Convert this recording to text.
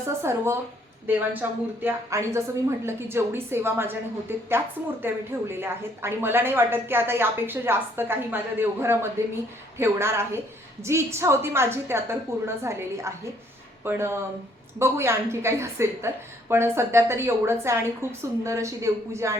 असं सर्व देवांच्या मूर्त्या आणि जसं मी म्हटलं की जेवढी सेवा माझ्याने होते त्याच मूर्त्या मी ठेवलेल्या आहेत आणि मला नाही वाटत की आता यापेक्षा जास्त काही माझ्या देवघरामध्ये मी ठेवणार आहे. जी इच्छा होती माझी त्या तर पूर्ण झालेली आहे, पण बघूया आणखी काही असेल तर. पण सध्या तरी एवढंच आहे आणि खूप सुंदर अशी देवपूजा.